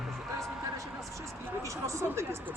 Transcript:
To jest w interesie nas wszystkich. Jakiś rozsądek jest potrzebny.